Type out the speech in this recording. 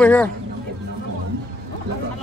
Over here.